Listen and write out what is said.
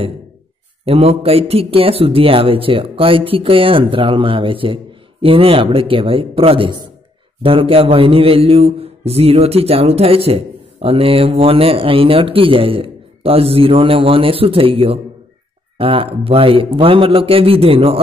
એમાં કઈથી ક્યાં સુધી આવે છે, કઈથી કયા અંતરાલમાં આવે છે, એને આપણે કહેવાય પ્રદેશ. ધારો કે આ વાયની વેલ્યુ 0થી ચાલુ થાય છે અને વને આઈને અટકી જાય છે, તો આ 0 ને 1 એ શું થઈ ગયો? આ વાય, વાય મતલબ કે વિધેયનો.